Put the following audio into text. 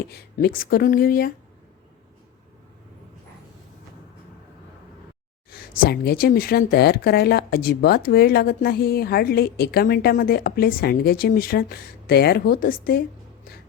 Mix करून घेऊया. सांडग्याचे मिश्रण तयार करायला अजिबात वेळ लागत नाही. हार्डली एका मिनिटामध्ये आपले सांडग्याचे मिश्रण तयार होत असते.